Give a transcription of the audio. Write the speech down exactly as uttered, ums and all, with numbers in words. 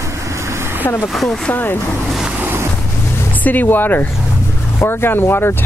Kind of a cool sign. City Water, Oregon Water.